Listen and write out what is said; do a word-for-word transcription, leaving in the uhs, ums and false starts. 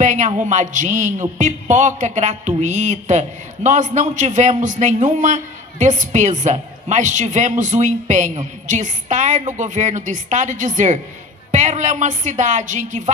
Bem arrumadinho, pipoca gratuita. Nós não tivemos nenhuma despesa, mas tivemos o empenho de estar no governo do estado e dizer: Pérola é uma cidade em que vai